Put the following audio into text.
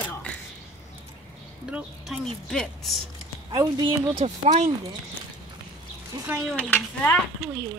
Off. Little tiny bits. I would be able to find it if I knew exactly.